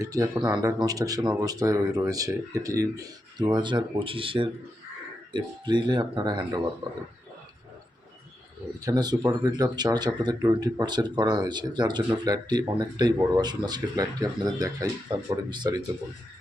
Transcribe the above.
এটি এখন under construction অবস্থায় রয়েছে। এটি 2025-এর এপ্রিলে আপনারা হ্যান্ড ওভার পাবেন। এখানে super build up charge আপনাদের 20% করা হয়েছে, যার জন্য ফ্ল্যাটটি অনেকটাই বড়। আসুন, আজকে ফ্ল্যাটটি আপনাদের দেখাই, তারপরে বিস্তারিত বলবো।